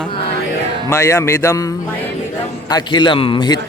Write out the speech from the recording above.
మయమిదం అఖిలం.